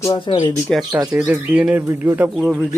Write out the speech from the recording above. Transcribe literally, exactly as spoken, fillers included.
আছে আর এদিকে একটা আছে। এদের ডিএনএ ভিডিওটা পুরো ভিডিও।